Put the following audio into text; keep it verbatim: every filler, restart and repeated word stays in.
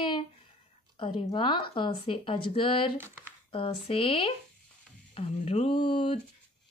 अरे वाह, अ से अजगर, अ से अमरूद।